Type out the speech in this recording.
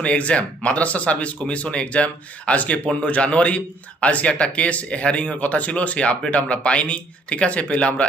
Exam, Madrasah service commission exam আজকে 15 জানুয়ারি। আজকে একটা কেস হিয়ারিংয়ের কথা ছিল, সেই আপডেট আমরা পাইনি, ঠিক আছে? পেলে আমরা।